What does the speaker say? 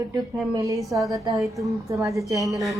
YouTube family, स्वागत आहे तुमचं माझ्या चॅनलवर.